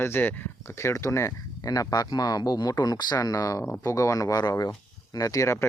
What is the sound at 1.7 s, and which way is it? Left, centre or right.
Speech, left.